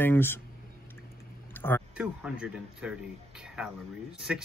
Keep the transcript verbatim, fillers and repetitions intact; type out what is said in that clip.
Things are two hundred thirty calories, six.